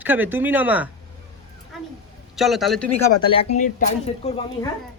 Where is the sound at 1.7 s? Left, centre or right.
Centre.